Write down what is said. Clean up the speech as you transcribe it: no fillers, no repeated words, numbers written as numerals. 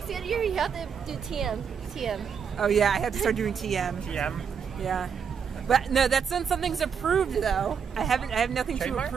You have to do TM. TM. Oh yeah, I have to start doing TM. TM. Yeah. But no, that's when something's approved though. I have nothing to approve.